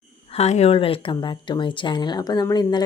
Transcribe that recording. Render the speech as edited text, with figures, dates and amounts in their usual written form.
Hi all, welcome back to my channel. അപ്പോൾ നമ്മൾ ഇന്നലെ